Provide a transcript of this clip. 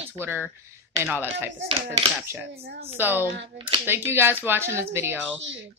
Twitter, and all that type of stuff, and Snapchats. So thank you guys for watching this video.